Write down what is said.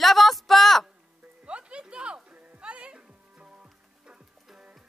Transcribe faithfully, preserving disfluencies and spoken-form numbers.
Il avance pas. Allez.